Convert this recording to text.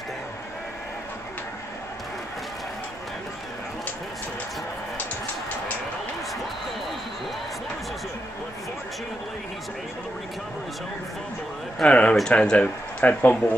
I don't know how many times I've had fumbles.